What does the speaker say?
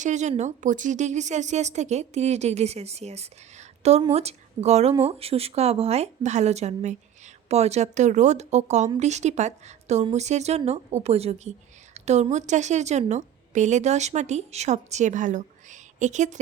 জন্য 25 degree Celsius থেকে 30 degree Celsius. তরমুজ গরম ও শুষ্ক আবহাওয়ায় ভালো জন্মে। পর্যাপ্ত রোদ ও কম বৃষ্টিপাত তরমুজের জন্য উপযোগী। তরমুজ চাষের জন্য বেলে দোআঁশ মাটি সবচেয়ে ভালো। এক্ষেত্রে।